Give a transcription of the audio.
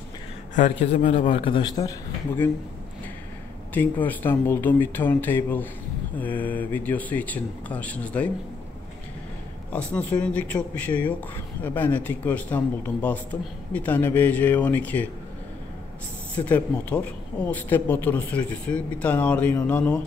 Herkese merhaba arkadaşlar. Bugün Thingiverse'den bulduğum bir turntable videosu için karşınızdayım. Aslında söylenecek çok bir şey yok. Ben de Thingiverse'den buldum, bastım. Bir tane BC12 step motor. O step motorun sürücüsü. Bir tane Arduino Nano.